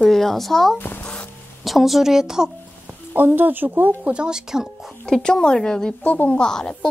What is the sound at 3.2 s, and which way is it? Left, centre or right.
Speech, right.